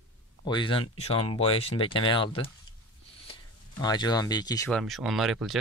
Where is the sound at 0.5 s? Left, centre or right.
Centre.